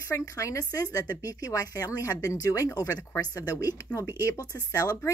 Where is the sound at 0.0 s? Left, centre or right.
Left.